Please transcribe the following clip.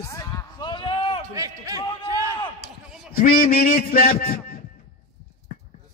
3 minutes left.